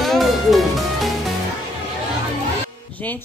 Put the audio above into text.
Gente,